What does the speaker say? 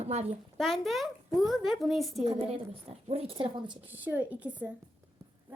Mavi. Ben de bu ve bunu istiyorum. Kameraya da göster. Burada iki telefonu çekiyor. Şu ikisi.